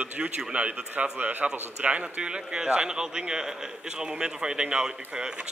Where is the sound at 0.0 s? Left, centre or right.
Right.